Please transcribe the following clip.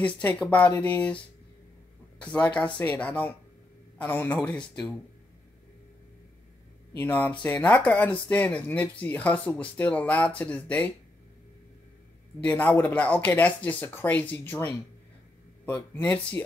His take about it is, because like I said, I don't know this dude. You know what I'm saying? I can understand if Nipsey Hussle was still alive to this day, then I would have been like, okay, that's just a crazy dream. But Nipsey